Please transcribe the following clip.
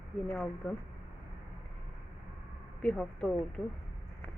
Yeni aldım. Bir hafta oldu.